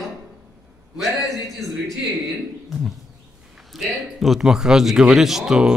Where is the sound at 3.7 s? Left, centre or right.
Centre.